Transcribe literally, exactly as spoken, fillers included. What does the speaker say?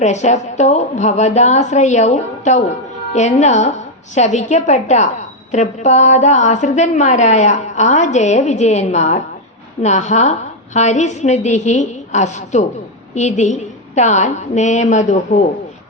പ്രശപ്തൗ ഭവദാശ്രയൗ തൗ എന്ന് ശപിക്കപ്പെട്ട തൃപ്പാദ ആശ്രിതന്മാരായ ആ ജയവിജയന്മാർ നഹ ഹരിസ്മൃതിഃ അസ്തു ഇതി താൻ നേമതുഹു.